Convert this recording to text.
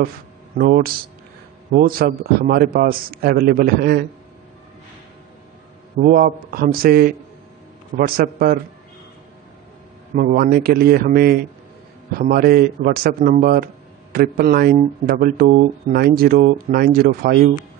Notes वो सब हमारे पास अवेलेबल हैं। वो आप हमसे व्हाट्सएप पर मंगवाने के लिए हमें हमारे व्हाट्सएप नंबर 9992290905।